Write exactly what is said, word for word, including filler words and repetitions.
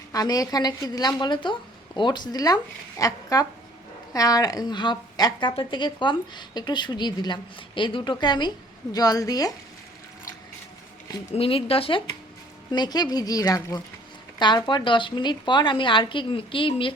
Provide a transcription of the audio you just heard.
আমি এখানে কি দিলাম বলো তো? ওটস দিলাম এক কাপ, আর হাফ এক কাপের থেকে কম একটু সুজি দিলাম। এই দুটোকে আমি জল দিয়ে মিনিট দশেক মেখে ভিজিয়ে রাখবো। তারপর দশ মিনিট পর আমি আর কি কী।